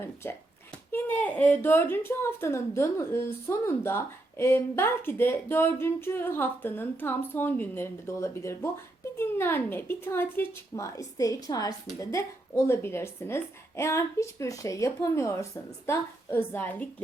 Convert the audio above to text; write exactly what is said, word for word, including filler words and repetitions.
Önce. Yine e, dördüncü haftanın dön- sonunda, e, belki de dördüncü haftanın tam son günlerinde de olabilir bu. Bir dinlenme, bir tatile çıkma isteği içerisinde de olabilirsiniz. Eğer hiçbir şey yapamıyorsanız da özellikle